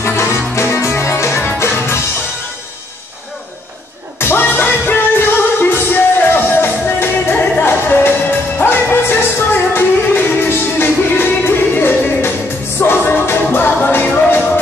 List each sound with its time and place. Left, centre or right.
0.0 s music: left
4.2 s music: left